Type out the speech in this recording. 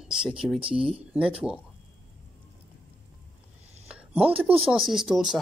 Security Network. Multiple sources told